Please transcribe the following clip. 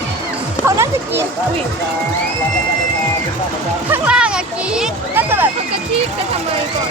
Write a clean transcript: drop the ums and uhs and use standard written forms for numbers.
เขาน่าจะกินอุ้ย ข้างล่างอะกรีดน่าจะแบบ เขาจะคีบกันทำไมก่อน